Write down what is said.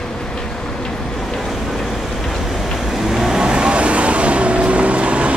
(no speech)